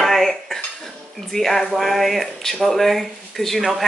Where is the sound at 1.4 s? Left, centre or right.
Centre.